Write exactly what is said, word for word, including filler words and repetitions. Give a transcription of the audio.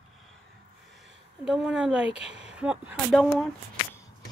I don't wanna like, want, I don't want.